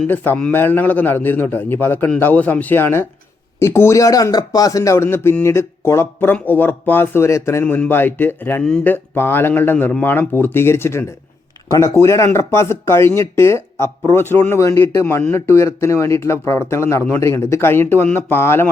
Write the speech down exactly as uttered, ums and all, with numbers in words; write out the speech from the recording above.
സമ്മേളനങ്ങളൊക്കെ നടന്നിരുന്നു കേട്ടോ. ഇനിയിപ്പോൾ അതൊക്കെ ഉണ്ടാവുമോ സംശയമാണ്. ഈ കൂരിയാട് അണ്ടർപാസിന്റെ അവിടുന്ന് പിന്നീട് കൊളപ്പുറം ഓവർപാസ് വരെ എത്തുന്നതിന് മുൻപായിട്ട് രണ്ട് പാലങ്ങളുടെ നിർമ്മാണം പൂർത്തീകരിച്ചിട്ടുണ്ട്. കണ്ട, കൂരിയാട് അണ്ടർപാസ് കഴിഞ്ഞിട്ട് അപ്രോച്ച് റോഡിന് വേണ്ടിയിട്ട് മണ്ണിട്ട് ഉയരത്തിന് വേണ്ടിയിട്ടുള്ള പ്രവർത്തനങ്ങൾ നടന്നുകൊണ്ടിരിക്കുന്നുണ്ട്. ഇത് കഴിഞ്ഞിട്ട് വന്ന പാലം.